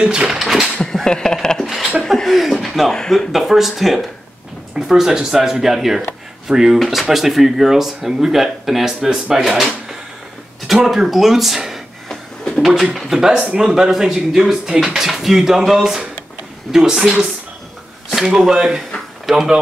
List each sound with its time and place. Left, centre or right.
0.0 s speech: centre
0.3 s a sound: centre
0.9 s a sound: centre
2.0 s chuckle: centre
2.9 s speech: centre
3.3 s speech: centre
10.7 s speech: centre
12.1 s a sound: centre
12.9 s speech: centre